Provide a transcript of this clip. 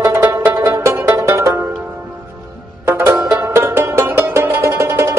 (no speech)